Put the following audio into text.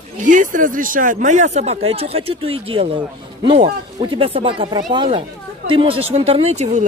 Есть разрешают. Моя собака, я что хочу, то и делаю. Но у тебя собака пропала, ты можешь в интернете выложить.